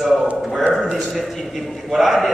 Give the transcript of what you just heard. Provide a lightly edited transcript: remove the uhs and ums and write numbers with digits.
So wherever these 15 people, what I did.